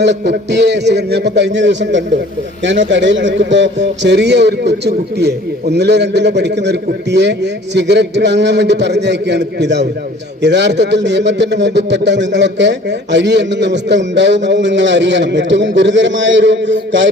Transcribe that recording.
കുട്ടിയെ ഞാൻ ഇപ്പൊ കഴിഞ്ഞ ദിവസം കണ്ടു. ഞാൻ ആ കടയിൽ നിൽക്കുമ്പോ ചെറിയ ഒരു കൊച്ചു കുട്ടിയെ, ഒന്നിലോ രണ്ടിലോ പഠിക്കുന്ന ഒരു കുട്ടിയെ സിഗരറ്റ് വാങ്ങാൻ വേണ്ടി പറഞ്ഞയക്കുകയാണ് പിതാവ്. യഥാർത്ഥത്തിൽ നിയമത്തിന്റെ മുമ്പിൽപ്പെട്ട നിങ്ങളൊക്കെ അഴിയെണ്ണുന്ന അവസ്ഥ ഉണ്ടാവുമെന്ന് നിങ്ങൾ അറിയണം. ഏറ്റവും ഗുരുതരമായ ഒരു കാര്യം.